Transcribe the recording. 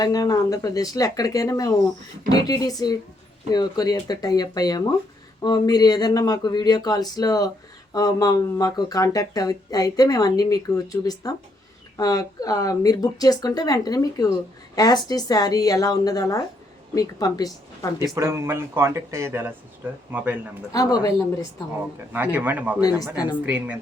తెలంగాణ, ఆంధ్రప్రదేశ్లో ఎక్కడికైనా మేము డిటీడీసీ కొరియర్తో టైఅప్ అయ్యాము. మీరు ఏదన్నా మాకు వీడియో కాల్స్లో మాకు కాంటాక్ట్ అయితే మేము అన్నీ మీకు చూపిస్తాం. మీరు బుక్ చేసుకుంటే వెంటనే మీకు యాస్టీ శారీ ఎలా ఉన్నది అలా మీకు పంపిస్తాం. ఇప్పుడు మిమ్మల్ని కాంటాక్ట్ అయ్యేది ఎలా sister? Mobile number? Mobile number ఇస్తాము. ఓకే, నాకు ఇవ్వండి మొబైల్ నెంబర్, నేను స్క్రీన్ మీద.